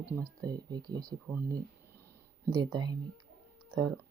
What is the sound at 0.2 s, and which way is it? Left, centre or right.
Speech, centre.